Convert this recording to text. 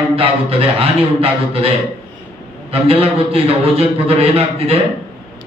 ಉಂಟಾಗುತ್ತದೆ, ಹಾನಿ ಉಂಟಾಗುತ್ತದೆ. ನಮ್ಗೆಲ್ಲ ಗೊತ್ತು, ಈಗ ಓಜೋನ್ ಪದರ ಏನಾಗ್ತಿದೆ?